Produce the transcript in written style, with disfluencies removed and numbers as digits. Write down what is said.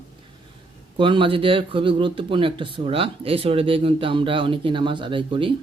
কোরআন মাজিদের খুবই গুরুত্বপূর্ণ একটা সূরা। এই সূরা দিয়ে কিন্তু আমরা অনেকেই নামাজ আদায় করি।